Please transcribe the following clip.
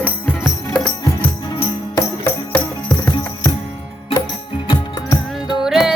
দূরে।